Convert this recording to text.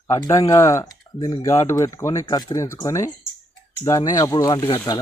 అడ్డంగా దీన్ని ఘాటు పెట్టుకొని కత్తిరించుకొని దాన్ని అప్పుడు అంటుకట్టాలి.